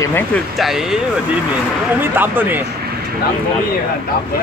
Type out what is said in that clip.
มแห้งถึกใจแบบนี้นี่โอ้มีตับตัวนี้ ตับบ่มีตับเบิด.